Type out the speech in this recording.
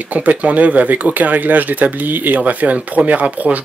Complètement neuve avec aucun réglage d'établi et on va faire une première approche.